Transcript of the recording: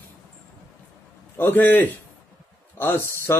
Okay.